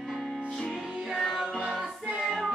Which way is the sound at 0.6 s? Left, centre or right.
Centre.